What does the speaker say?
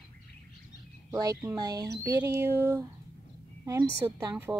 Like my video. I'm so thankful.